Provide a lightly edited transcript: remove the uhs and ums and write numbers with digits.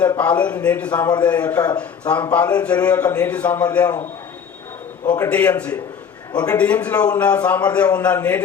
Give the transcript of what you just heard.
పాలేరు నీటి సామర్థ్యం యొక్క పాలేరు చెరువు యొక్క నీటి సామర్థ్యం 1 TMC. 1 TMCలో ఉన్న సామర్థ్యం ఉన్న నీటి.